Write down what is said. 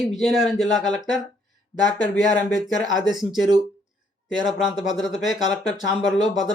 విజయనగరం జిల్లా collector doctor BR Ambedkar ఆదేశించారు. తీర ప్రాంత భద్రతపై కలెక్టర్ ఛాంబర్లో భద్రతా.